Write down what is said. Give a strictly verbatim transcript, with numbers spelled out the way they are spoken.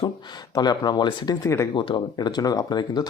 তাহলে আপনারা মোবাইলের সেটিংস থেকে এটাকে করতে পারবেন। এটার জন্য আপনাদের কিন্তু।